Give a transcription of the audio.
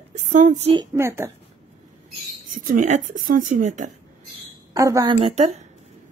سنتيمتر، 600 سنتيمتر، 4 متر.